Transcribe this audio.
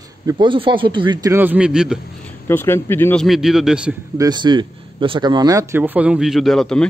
Depois eu faço outro vídeo tirando as medidas. Tem uns clientes pedindo as medidas dessa caminhonete. Eu vou fazer um vídeo dela também.